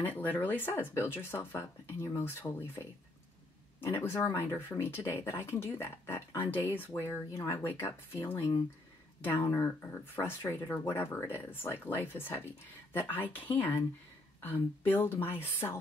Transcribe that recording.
And it literally says, build yourself up in your most holy faith. And it was a reminder for me today that I can do that, that on days where, you know, I wake up feeling down or frustrated or whatever it is, like life is heavy, that I can build myself.